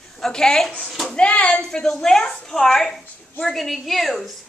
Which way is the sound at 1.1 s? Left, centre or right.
Centre.